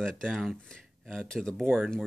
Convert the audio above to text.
That down to the board, and we're